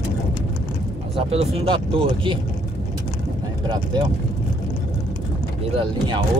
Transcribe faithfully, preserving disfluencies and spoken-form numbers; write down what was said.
Passar pelo fundo da torre aqui, na Embratel, pela linha oito.